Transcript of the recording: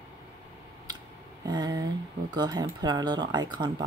And we'll go ahead and put our little icon box.